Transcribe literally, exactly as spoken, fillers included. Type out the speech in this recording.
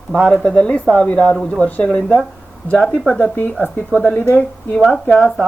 ಭಾರತದಲ್ಲಿ ಸಾವಿರಾರು ವರ್ಷಗಳಿಂದ ಜಾತಿ ಪದ್ಧತಿ ಅಸ್ತಿತ್ವದಲ್ಲಿದೆ. ಈ ವಾಕ್ಯ.